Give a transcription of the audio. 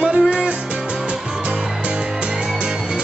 Mer doe eers.